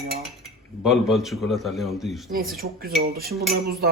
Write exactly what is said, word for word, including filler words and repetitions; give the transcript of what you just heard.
Ya. Bal bal çikolatalı oldu işte. Neyse, çok güzel oldu. Şimdi bunları buzluğa.